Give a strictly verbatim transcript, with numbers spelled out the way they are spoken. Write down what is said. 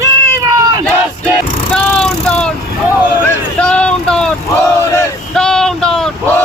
Down, down, down, down, down, down.